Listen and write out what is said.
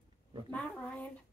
Rookie. Matt Ryan.